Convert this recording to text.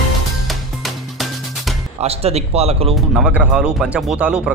అష్టదిక్పాలకులు, నవగ్రహాలు, పంచభూతాలు,